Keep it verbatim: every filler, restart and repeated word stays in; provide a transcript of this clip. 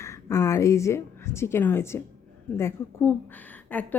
আর এই যে চিকেন হয়েছে, দেখো খুব একটা।